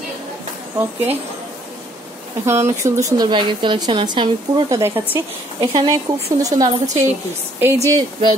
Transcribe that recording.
ওকে, এখন অনেক সুন্দর সুন্দর ব্যাগের কালেকশন আছে, আমি পুরোটা দেখাচ্ছি। এখানে খুব সুন্দর সুন্দর আমার কাছে এই যে।